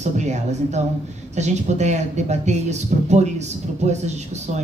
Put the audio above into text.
Sobre elas. Então, se a gente puder debater isso, propor essas discussões.